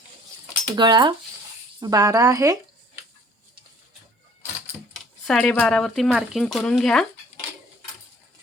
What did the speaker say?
गळा 12 आहे, 12.5वरती मार्किंग करून घ्या.